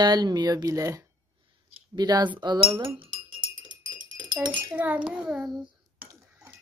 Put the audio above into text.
Gelmiyor bile. Biraz alalım. Karıştır anne ben.